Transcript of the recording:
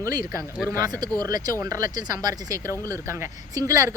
இருக்காங்க. ஒரு மாதத்துக்கு 1 லட்சம் 1.5 லட்சம் சம்பாரிச்சு சேர்க்குறவங்களும் இருக்காங்க. சிங்கிளாக இருக்க.